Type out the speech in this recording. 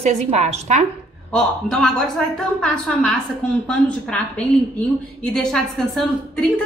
Vocês embaixo, tá? Ó, então agora você vai tampar a sua massa com um pano de prato bem limpinho e deixar descansando 30